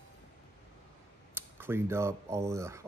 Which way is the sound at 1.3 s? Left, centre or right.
Centre.